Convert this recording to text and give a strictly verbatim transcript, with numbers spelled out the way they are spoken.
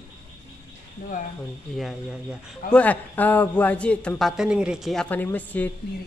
Doang. Oh, iya iya iya. Bu eh, eh, Bu Haji tempatnya ning riki apa ning masjid? Ning.